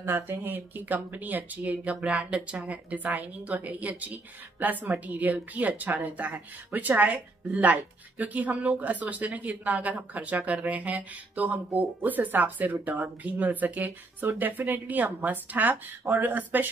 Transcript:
आते हैं, इनकी कंपनी अच्छी है, इनका ब्रांड अच्छा है, डिजाइनिंग तो है ही अच्छी, प्लस मटेरियल भी अच्छा रहता है, विच I like, क्योंकि हम लोग सोचते हैं कि इतना अगर हम खर्चा कर रहे हैं तो हमको उस हिसाब से रिटर्न भी मिल सके। So definitely a must have. और स्पेशली।